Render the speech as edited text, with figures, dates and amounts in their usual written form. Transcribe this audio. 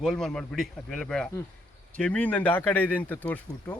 ಗೋಲ್ಮಾಲ್ ಮಾಡಿಬಿಡಿ, ಅದೆಲ್ಲ ಬೇಡ. ಜಮೀನು ನಂದು ಆ ಕಡೆ ಇದೆ ಅಂತ ತೋರಿಸ್ಬಿಟ್ಟು.